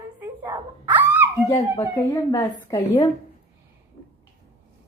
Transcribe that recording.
İnşallah. Gel bakayım, ben sıkayım.